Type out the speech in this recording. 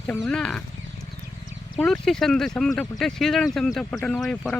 வச்சோம்னா குளிர்ச்சி சம்மந்தப்பட்ட சீதளம் சம்மந்தப்பட்ட நோயை பூரா.